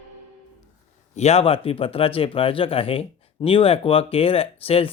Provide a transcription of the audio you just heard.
या बातमीपत्राचे प्रायोजक आहे new aqua care sales.